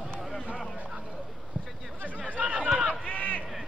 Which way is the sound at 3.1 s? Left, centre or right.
Left.